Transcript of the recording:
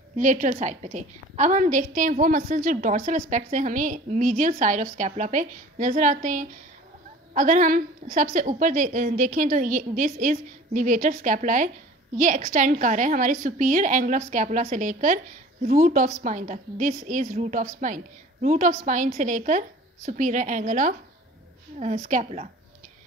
Lateral side पे थे। अब हम देखते हैं वो मसल जो डॉर्सल एस्पेक्ट से हमें medial side of scapula पे नज़र आते हैं। अगर हम सबसे ऊपर देखें तो ये this is levator scapulae, ये एक्सटेंड कर रहा है हमारे superior angle of scapula से लेकर root of spine तक। This is root of spine, root of spine से लेकर superior angle of scapula.